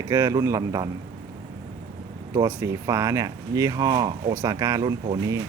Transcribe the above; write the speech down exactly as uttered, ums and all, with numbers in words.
เกอร์รุ่นลอนดอน ตัวสีฟ้าเนี่ย ยี่ห้อโอซาก้ารุ่นโพนี่